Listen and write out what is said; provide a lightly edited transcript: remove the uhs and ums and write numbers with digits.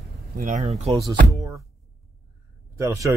Lean out here and close this door. That'll show you.